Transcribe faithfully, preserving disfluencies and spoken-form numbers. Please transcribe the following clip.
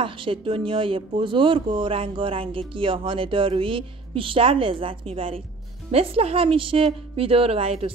بخش دنیای بزرگ و رنگارنگ گیاهان دارویی بیشتر لذت می‌برید. مثل همیشه ویدیو رو برای.